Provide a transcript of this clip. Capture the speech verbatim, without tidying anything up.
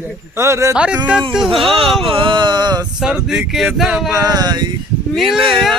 अरे अरे तू हवा सर्दी के दवाई मिले।